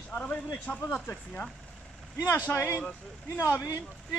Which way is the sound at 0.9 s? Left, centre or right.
Left.